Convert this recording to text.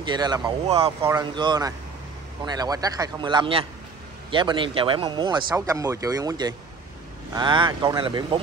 Chị, đây là mẫu Ford Ranger này. Con này là Wildtrak 2015 nha. Giá bên em chào bán mong muốn là 610 triệu nha quý anh chị. Con này là biển.